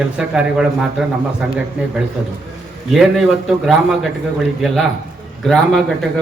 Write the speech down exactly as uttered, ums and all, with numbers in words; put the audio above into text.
ಕೆಲಸ ಕಾರ್ಯಗಳು ಮಾತ್ರ ನಮ್ಮ ಸಂಘಟನೆ ಬೆಳೆಸೋದು. ಏನು ಇವತ್ತು ಗ್ರಾಮ ಘಟಕಗಳಿದೆಯಲ್ಲ, ಗ್ರಾಮ ಘಟಕ.